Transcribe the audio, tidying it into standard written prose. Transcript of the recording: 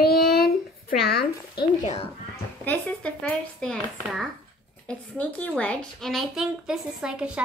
From Angel. This is the first thing I saw. It's Sneaky Wedge, and I think this is like a